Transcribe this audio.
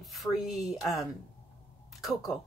Free cocoa.